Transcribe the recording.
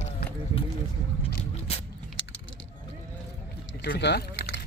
చూడతా.